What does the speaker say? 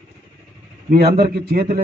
మీ అందరికీ చేతులు.